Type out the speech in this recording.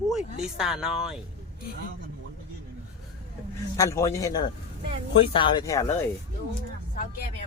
ยลิซ่าน้อย อ้าวท่านโหนไปยืนอยู่นี่ ท่านโหนยังเห็นนั่นน่ะคุยสาวไปแท้เลย สาวแก่แม่